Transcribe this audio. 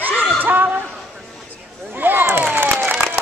Shoot it, Tyler. Yeah.